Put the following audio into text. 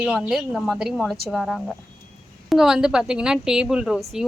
வந்து இந்த மாதிரி முளைச்சி வராங்க. இவங்க வந்து பார்த்திங்கன்னா டேபிள் ரோஸ்.